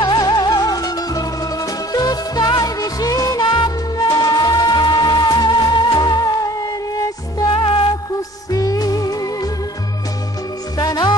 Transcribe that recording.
Tu stai vicino a me, resta così. Stanotte.